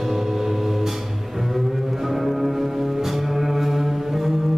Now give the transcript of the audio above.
(no speech)